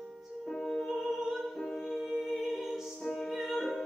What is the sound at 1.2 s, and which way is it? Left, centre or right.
Music, centre.